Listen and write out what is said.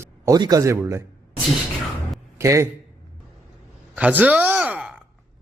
어디까지 해볼래? 70kg. 오케이. 가자!